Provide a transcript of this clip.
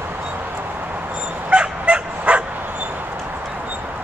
(no speech)